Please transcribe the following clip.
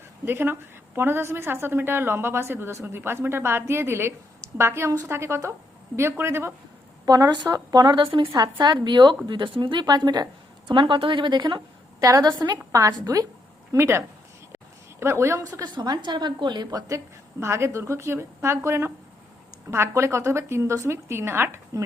দেখে নাও, 15.77 মিটার লম্বা বাসে 2.25 মিটার বাদ দিয়ে দিলে বাকি অংশ থাকে কত? বিয়োগ করে দেবো। 15.77 বিয়োগ 2.25 মিটার সমান কত হয়ে যাবে দেখে নাও, 13.52 মিটার। এবার ওই অংশকে সমান চার ভাগ করলে প্রত্যেক ভাগের দৈর্ঘ্য কী হবে? ভাগ করে নাও। ভাগ করলে কত হবে? 3.38।